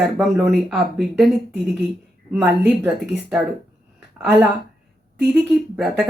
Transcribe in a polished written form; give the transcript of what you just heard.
గర్భంలోని ఆ బిడ్డని తిరిగి మళ్ళీ బ్రతికిస్తాడు. అలా తిరిగి బ్రతక.